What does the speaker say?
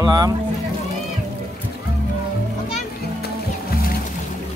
Kolam.